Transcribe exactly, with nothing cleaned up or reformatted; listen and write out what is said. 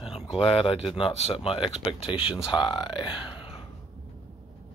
And I'm glad I did not set my expectations high.